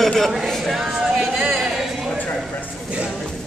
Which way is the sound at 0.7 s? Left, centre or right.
Centre.